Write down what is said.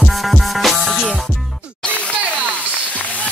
Yeah.